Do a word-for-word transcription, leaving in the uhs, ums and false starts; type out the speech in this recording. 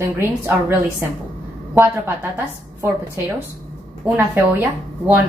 Ingredients are really simple. Cuatro patatas, four potatoes, una cebolla, one.